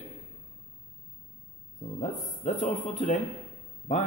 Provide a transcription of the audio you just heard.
So that's all for today. Bye.